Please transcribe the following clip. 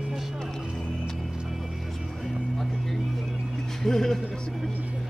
I can hear you.